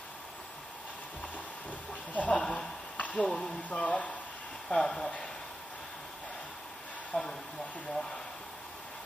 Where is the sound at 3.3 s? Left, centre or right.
Centre.